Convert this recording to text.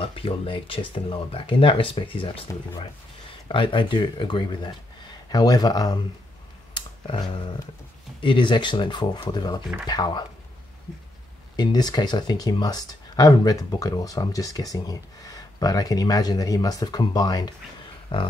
Your leg, chest, and lower back. In that respect, he's absolutely right. I do agree with that. However, it is excellent for developing power. In this case, I think he must, I haven't read the book at all, so I'm just guessing here, but I can imagine that he must have combined